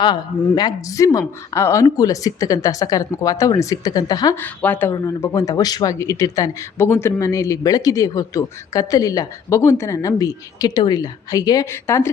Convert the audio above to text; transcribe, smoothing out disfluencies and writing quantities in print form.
Maximum ಅನುಕೂಲ ಸಿಗ್ತಕ್ಕಂಥ, ಸಕಾರಾತ್ಮಕ ವಾತಾವರಣ ಸಿಗ್ತಕ್ಕಂತಹ ವಾತಾವರಣವನ್ನು ಭಗವಂತ ಅವಶ್ಯವಾಗಿ ಇಟ್ಟಿರ್ತಾನೆ. ಭಗವಂತನ ಮನೆಯಲ್ಲಿ ಬೆಳಕಿದೆ ಹೊರತು ಕತ್ತಲಿಲ್ಲ. ಭಗವಂತನ ನಂಬಿ ಕೆಟ್ಟವರಿಲ್ಲ. ಹೀಗೆ ತಾಂತ್ರಿಕ.